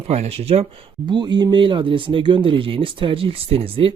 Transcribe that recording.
Paylaşacağım. Bu e-mail adresine göndereceğiniz tercih listenizi.